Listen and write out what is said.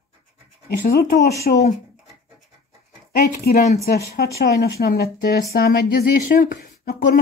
És az utolsó egy 9-es, hát sajnos nem lett számegyezésünk, akkor.